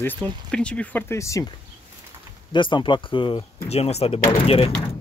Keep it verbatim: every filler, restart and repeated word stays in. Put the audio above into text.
Este un principiu foarte simplu. De asta îmi plac genul ăsta de balodiere.